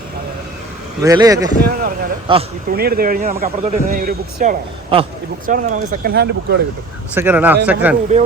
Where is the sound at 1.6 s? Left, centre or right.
Right.